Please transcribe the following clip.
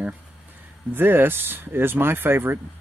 This is my favorite.